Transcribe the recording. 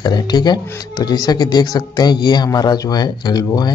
करें, ठीक है। तो जैसा कि देख सकते हैं ये हमारा जो है एल्बो है।